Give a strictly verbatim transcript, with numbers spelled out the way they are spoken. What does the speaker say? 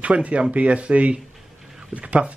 twenty amp E S C with capacity.